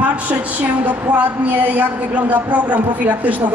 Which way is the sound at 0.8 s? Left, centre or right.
Right.